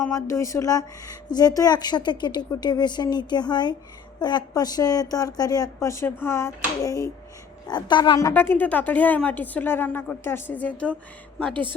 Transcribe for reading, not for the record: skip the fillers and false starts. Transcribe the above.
আমার দুই চুলা যেহেতু একসাথে কেটে কুটে বেছে নিতে হয়, এক পাশে তরকারি এক পাশে ভাত, এই তার রান্নাটা কিন্তু তাড়াতাড়ি হয়। মাটির চুলায় রান্না করতে আসছি যেহেতু মাটির।